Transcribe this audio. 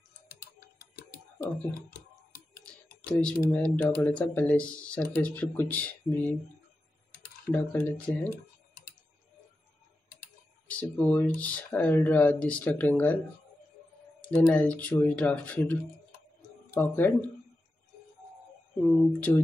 Okay, तो इसमें मैं ड्रॉ कर लेता हूँ। पहले सरफेस पे कुछ भी ड्रॉ कर लेते हैं। Suppose I draw this rectangle, then I'll choose draft fill pocket, choose.